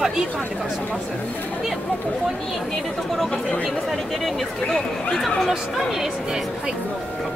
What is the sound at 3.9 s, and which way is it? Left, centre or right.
Speech, centre.